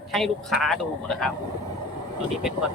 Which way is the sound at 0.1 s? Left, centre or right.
Centre.